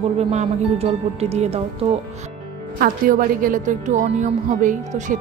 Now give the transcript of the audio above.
বলবে মা আমাকে একটু জলপট্টি দিয়ে দাও। তো আত্মীয় বাড়ি গেলে তো একটু অনিয়ম হবেই, তো।